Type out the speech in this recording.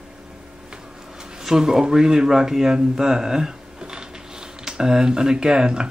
So we've got a really raggy end there. And again, I